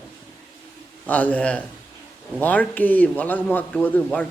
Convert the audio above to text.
ஆக வாழ்க்கையை வளமாக்குவது.